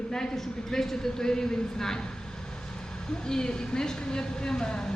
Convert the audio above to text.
Предметів, щоб підвищити той рівень знань. Ну, і книжка є таким.